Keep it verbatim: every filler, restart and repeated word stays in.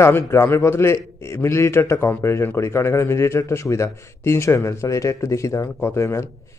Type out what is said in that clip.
আমি গ্রামের বদলে মিলিলিটারটা কম্প্যারিজন করি, কারণ এখানে মিলিলিটারটা সুবিধা। তিনশো এমএল, তাহলে এটা একটু দেখি দাঁড়ান কত এমএল।